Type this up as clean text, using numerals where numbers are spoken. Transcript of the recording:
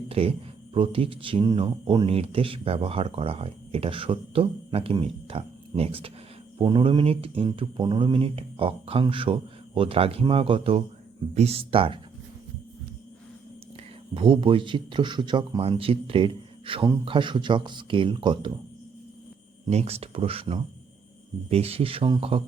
ক্ষেত্রে প্রতীক, চিহ্ন ও নির্দেশ ব্যবহার করা হয়, এটা সত্য নাকি মিথ্যা? Next, 15 minute into 15 minute অক্ষাংশ ও দ্রাঘিমাগত বিস্তার ভূবৈচিত্র্যসূচক মানচিত্রের সংখ্যাসূচক স্কেল কত? নেক্সট প্রশ্ন, বেশি সংখ্যক।